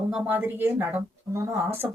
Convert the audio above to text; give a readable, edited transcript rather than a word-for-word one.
மாதிரியே நடக்கணும்னு.